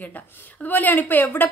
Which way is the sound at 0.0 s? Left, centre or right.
Left.